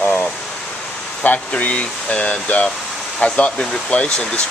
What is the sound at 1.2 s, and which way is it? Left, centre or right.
Speech, left.